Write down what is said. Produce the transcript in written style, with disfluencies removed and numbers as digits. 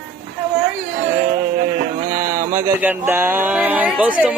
How are you? Eh, mga magagandang customer.